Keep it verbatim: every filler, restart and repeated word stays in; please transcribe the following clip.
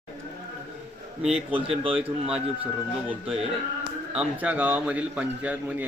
मी कोलतेनगाव इथून माजी उपसरपंच बोलतो आहे. आमच्या गावामधील पंचायतमध्ये.